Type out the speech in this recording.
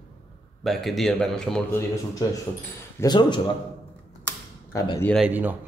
Beh, che dire, beh, non c'è molto da dire sul cesso. Adesso luce va? Vabbè, direi di no.